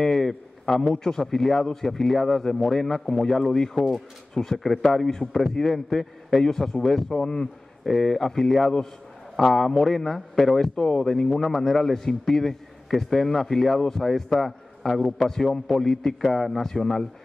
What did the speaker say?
A muchos afiliados y afiliadas de Morena, como ya lo dijo su secretario y su presidente, ellos a su vez son afiliados a Morena, pero esto de ninguna manera les impide que estén afiliados a esta agrupación política nacional.